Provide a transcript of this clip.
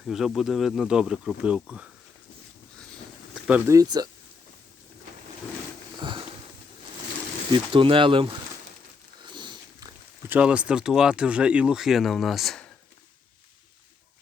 І вже буде видно добре кропивку. Тепер дивіться, під тунелем почала стартувати вже і лохина в нас.